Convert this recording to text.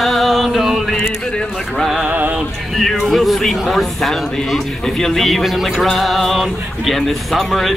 Oh, leave it in the ground. You will sleep more soundly if you leave it in the ground. Again this summer.